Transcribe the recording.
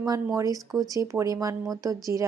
পরিমাণ মরিচ কুচি, পরিমাণ মতো জিরা।